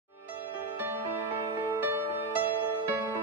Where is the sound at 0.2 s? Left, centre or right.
Right.